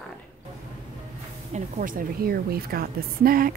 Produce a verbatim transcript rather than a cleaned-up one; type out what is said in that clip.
And of course over here we've got the snacks.